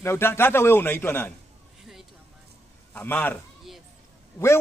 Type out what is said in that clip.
Na tata wewe unaitwa nani? Naitwa Amara. Amara. Yes. Wewe.